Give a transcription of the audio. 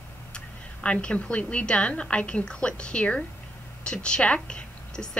I'm completely done. I can click here to check to say